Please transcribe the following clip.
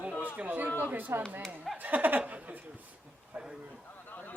너무 멋있게 지금 거 괜찮네.